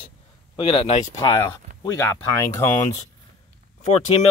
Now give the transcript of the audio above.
Look at that nice pile. We got pine cones, 14